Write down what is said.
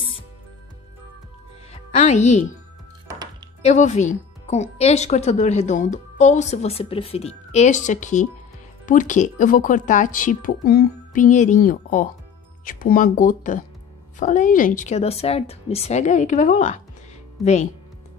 Aí, eu vou vir com este cortador redondo, ou se você preferir, este aqui, porque eu vou cortar tipo um pinheirinho, ó, tipo uma gota. Falei, gente, que ia dar certo. Me segue aí que vai rolar. Vem.